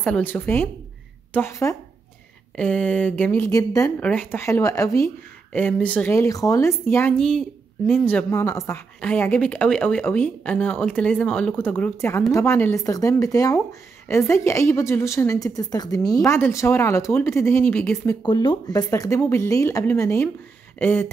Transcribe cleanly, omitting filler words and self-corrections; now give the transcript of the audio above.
والشوفان تحفة، جميل جدا، ريحته حلوة قوي، مش غالي خالص، يعني نينجا بمعنى أصح. هيعجبك قوي قوي قوي. أنا قلت لازم أقول لكم تجربتي عنه. طبعا الاستخدام بتاعه زي اي body lotion انت بتستخدميه بعد ال shower على طول بتدهني بيه جسمك كله. بستخدمه بالليل قبل ما أنام.